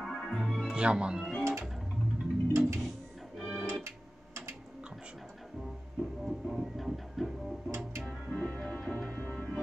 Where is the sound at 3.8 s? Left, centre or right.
Right.